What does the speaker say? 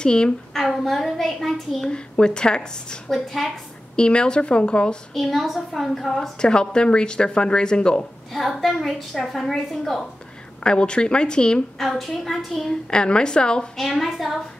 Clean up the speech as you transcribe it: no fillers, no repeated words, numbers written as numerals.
Team. I will motivate my team. With texts. With texts. Emails or phone calls. Emails or phone calls. To help them reach their fundraising goal. To help them reach their fundraising goal. I will treat my team. I will treat my team. And myself. And myself.